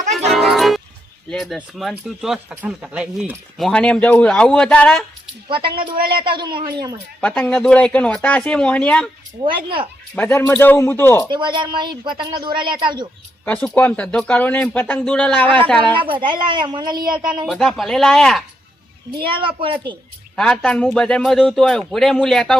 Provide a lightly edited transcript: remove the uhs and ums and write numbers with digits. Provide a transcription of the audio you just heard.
લે દસમાન, તું ચો સખન કલાઈ હી મોહની એમ જવું આવું હતા તારા? પતંગ ના દોરા લેતા આવજો મોહણીયામાં. પતંગ ના દોરા એકન હોતા હશે મોહની એમ? હોય જ ને. બજારમાં જવું હું તો. તે બજારમાં ઈ પતંગ ના દોરા લેતા આવજો. કશું કોમ ધંધો કરો ને પતંગ દોરા લાવા તારા. આખા ગામના બધાય લાવ્યા, મને લઈ આવતા નહીં. બધા ભલે લાયા. લઈ આવવા પડે તે. હા, તાન હું બજારમાં જવું તો ઉભો રે, હું લેતા.